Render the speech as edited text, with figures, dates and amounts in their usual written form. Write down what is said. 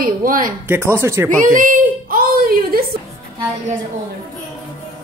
One. Get closer to your pumpkin. Really? All of you. This. Now that you guys are older.